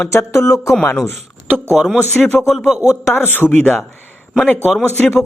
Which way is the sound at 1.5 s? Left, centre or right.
Right.